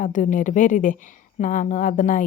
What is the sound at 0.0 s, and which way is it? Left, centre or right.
A woman's voice, left.